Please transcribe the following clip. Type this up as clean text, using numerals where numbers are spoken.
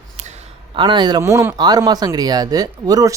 ஆனால் இதில் 3-6 மாதம் கிடையாது, ஒரு வருஷம்.